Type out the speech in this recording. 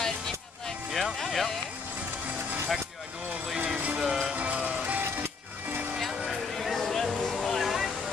And you have like that Yeah, yeah. way. Actually, I know a lady's teacher. Yeah.